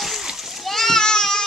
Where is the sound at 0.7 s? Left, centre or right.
Centre.